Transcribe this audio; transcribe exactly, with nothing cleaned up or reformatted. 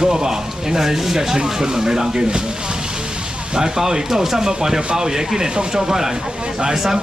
好吧？应该应该剩剩两个人进来。来鲍鱼，阁有啥物看到鲍鱼的，紧来动作快来，来三。